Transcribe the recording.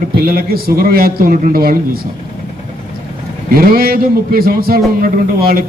పిల్లలకి షుగర్ వ్యాధితో ఉన్నటువంటి వాళ్ళని చూసాం. 25-30 సంవత్సరాలు ఉన్నటువంటి వాళ్ళకి.